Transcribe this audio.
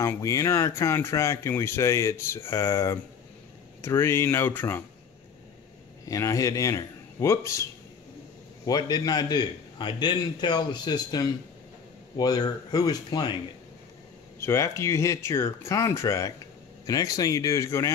We enter our contract and we say it's 3 Notrump. And I hit enter. Whoops. What didn't I do? I didn't tell the system who was playing it. So after you hit your contract, the next thing you do is go down.